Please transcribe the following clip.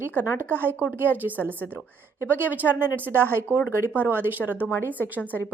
ಕರ್ನಾಟಕ ಹೈಕೋರ್ಟ್ಗೆ ಅರ್ಜಿ ಸಲ್ಲಿಸಿದರು. ಈ ಬಗ್ಗೆ ವಿಚಾರಣೆ ನಡೆಸಿದ ಹೈಕೋರ್ಟ್ ಗಡಿಪಾರು ಆದೇಶ ರದ್ದು ಮಾಡಿ ಸೆಕ್ಷನ್.